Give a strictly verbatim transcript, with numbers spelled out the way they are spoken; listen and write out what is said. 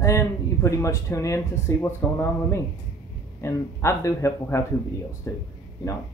And you pretty much tune in to see what's going on with me. And I do helpful how-to videos too. You know,